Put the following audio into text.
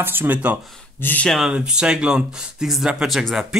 Sprawdźmy to. Dzisiaj mamy przegląd tych zdrapeczek za